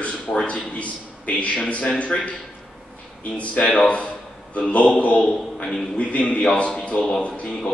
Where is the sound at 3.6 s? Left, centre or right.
Left.